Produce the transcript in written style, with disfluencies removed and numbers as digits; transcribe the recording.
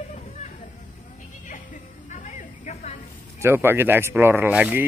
Coba kita explore lagi.